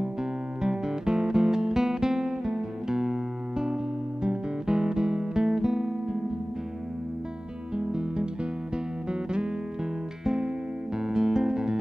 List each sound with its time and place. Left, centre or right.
0.0 s music: centre
7.7 s music: centre
10.2 s music: centre